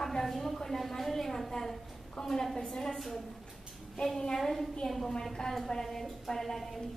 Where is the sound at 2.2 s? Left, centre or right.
Left.